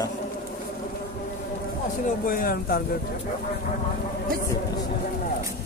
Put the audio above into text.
80-90 target.